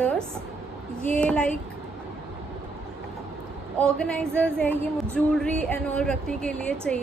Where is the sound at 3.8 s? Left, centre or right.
Centre.